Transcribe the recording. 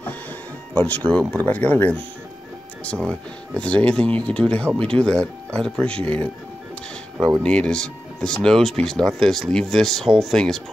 Unscrew it and put it back together again. So if there's anything you could do to help me do that, I'd appreciate it. What I would need is this nose piece, not this. Leave this whole thing as